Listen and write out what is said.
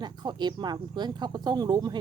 นะเขาเอฟมาเพื่อนๆเขาก็ส่งรูปมาให้